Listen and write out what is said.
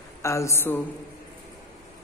Also.